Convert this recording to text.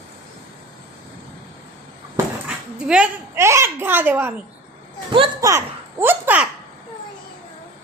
এক ঘা দেবো আমি। উৎপাত উৎপাত।